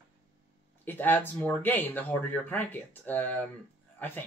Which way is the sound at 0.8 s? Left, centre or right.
Centre.